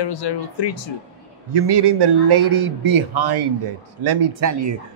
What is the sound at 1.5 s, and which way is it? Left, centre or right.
A man's voice, right.